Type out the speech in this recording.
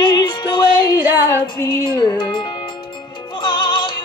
The way that I feel.